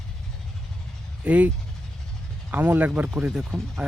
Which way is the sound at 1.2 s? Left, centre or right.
Centre.